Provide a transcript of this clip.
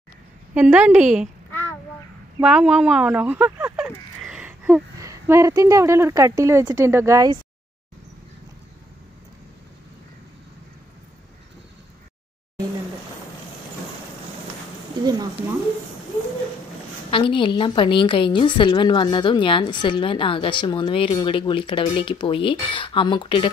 എന്താണ്ടി വാ വാ വാണോ? മരത്തിന്റെ അവിടെ ഒരു കട്ടിൽ വെച്ചിട്ടുണ്ടോ ഗായ്സ്. അങ്ങനെ എല്ലാം പണിയും കഴിഞ്ഞ് സെൽവൻ വന്നതും ഞാൻ സെൽവൻ ആകാശം മൂന്നുപേരും കൂടി ഗുളിക്കടവിലേക്ക് പോയി. അമ്മക്കുട്ടിയുടെ.